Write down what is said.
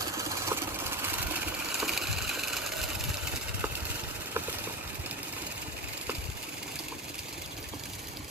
(no speech)